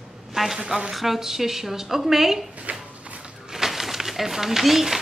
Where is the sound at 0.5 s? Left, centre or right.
Centre.